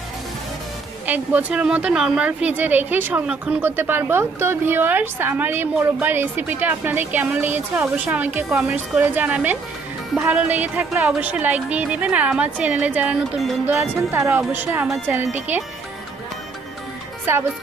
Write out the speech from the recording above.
এক বছরের মতো নর্মাল ফ্রিজে রেখে সংরক্ষণ করতে পারবো। তো ভিউয়ার্স, আমার এই মোরব্বা রেসিপিটা আপনাদের কেমন লেগেছে অবশ্যই আমাকে কমেন্টস করে জানাবেন। ভালো লেগে থাকলে অবশ্যই লাইক দিয়ে দিবেন, আর আমার চ্যানেলে যারা নতুন বন্ধু আছেন তারা অবশ্যই আমার চ্যানেলটিকে সাবস্ক্রাইব।